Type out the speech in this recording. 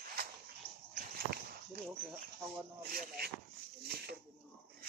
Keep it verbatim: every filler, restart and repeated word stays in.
Diri okay, hawa na nga biya na. Meter din.